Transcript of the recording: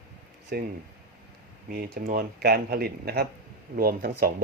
ซึ่ง มีจำนวนการผลิตนะครับ รวมทั้ง 2